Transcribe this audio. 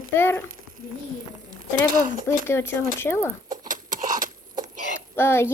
Тепер треба вбити оцього чела.